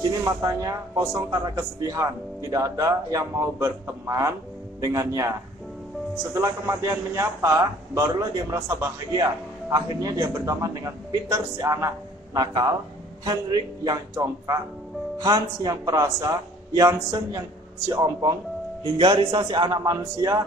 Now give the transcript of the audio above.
Kini matanya kosong karena kesedihan, tidak ada yang mau berteman dengannya. Setelah kematian menyapa, barulah dia merasa bahagia. Akhirnya dia berteman dengan Peter si anak nakal, Henrik yang congkak, Hans yang perasa, Jansen yang si ompong, hingga Risa si anak manusia.